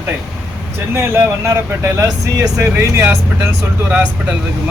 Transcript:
சென்னையில் வண்ணாரப்பேட்டையில் CSI rainy ஹாஸ்பிட்டல்னு சொல்லிட்டு ஒரு ஹாஸ்பிட்டல் இருக்குமா.